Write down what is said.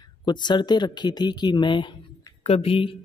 कुछ शर्तें रखी थी कि मैं कभी।